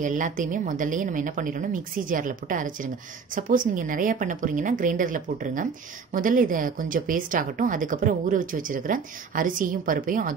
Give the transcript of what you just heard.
எல்லாத்தையுமே முதல்லயே நம்ம என்ன பண்ணிடணும், மிக்சி ஜாரில் போட்டு அரைச்சிருங்க. சப்போஸ் நீங்கள் நிறையா பண்ண போகிறீங்கன்னா கிரைண்டரில் போட்டுருங்க. முதல்ல இதை கொஞ்சம் பேஸ்ட் ஆகட்டும். அதுக்கப்புறம் ஊற வச்சு வச்சிருக்கிற அரிசியும் பருப்பையும்.